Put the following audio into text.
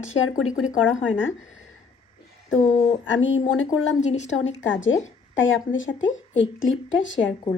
Share করি করি করা হয় না। তো আমি মনে করলাম জিনিসটা অনেক কাজের, তাই আপনাদের সাথে এই ক্লিপটা শেয়ার করলাম।